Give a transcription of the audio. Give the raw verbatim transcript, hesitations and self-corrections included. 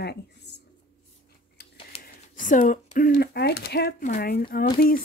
Nice. So I kept mine all these